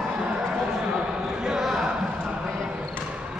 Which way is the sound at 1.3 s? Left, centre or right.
Centre.